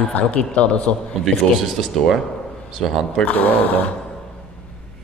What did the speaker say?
Fanggitter oder so. Und wie groß ist das Tor? So ein Handballtor oder?